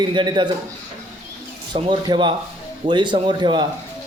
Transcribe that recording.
गणिताचं समोर ठेवा, वही समोर ठेवा.